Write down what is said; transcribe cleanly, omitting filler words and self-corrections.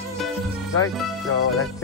Sorry, so that's